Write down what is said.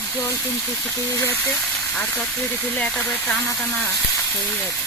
জল কিন্তু শুকিয়ে গেছে আর চচ্চড়ি দিলে একেবারে টানা টানা হয়ে যাচ্ছে।